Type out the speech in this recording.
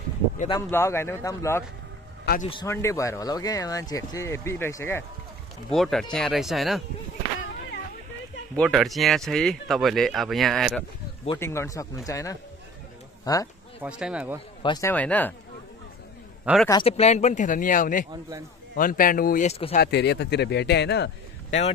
यता पनि भ्लग होइन, उता पनि भ्लग। आज सन्डे भएर होला हौ क्या, यहाँ मान्छेहरू चाहिँ हेभी रहेछ क्या। बोटहरू चाहिँ यहाँ रहेछ होइन, बोटहरू चाहिँ यहाँ छ है। तपाईँहरूले अब यहाँ आएर बोटिङ गर्न सक्नुहुन्छ होइन। फर्स्ट टाइम आएको। फर्स्ट टाइम होइन, हाम्रो खास चाहिँ प्लान पनि थिएन नि यहाँ आउने, अनप्लान। ऊ यसको साथीहरू यतातिर भेटेँ होइन, त्यहाँबाट।